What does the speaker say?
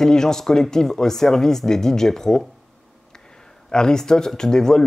Intelligence collective au service des DJ pros. Aristote te dévoile.